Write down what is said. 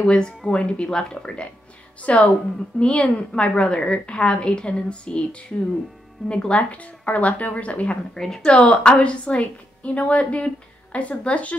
Was going to be leftover day. So me and my brother have a tendency to neglect our leftovers that we have in the fridge. So I was just like, you know what, dude? I said, let's just